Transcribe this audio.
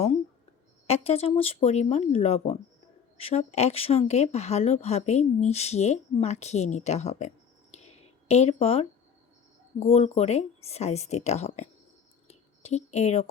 1 চা চামচ পরিমাণ লবণ। সব একসঙ্গে ভালোভাবে মিশিয়ে মাখিয়ে নিতে হবে। এরপর গোল করে সাইজ দিতে হবে, ঠিক এইরকম।